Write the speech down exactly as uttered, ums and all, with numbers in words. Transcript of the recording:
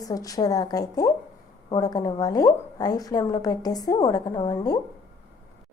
వచ్చేదాకా అయితే ఉడకనివ్వాలి. హై ఫ్లేమ్లో పెట్టేసి ఉడకనివ్వండి.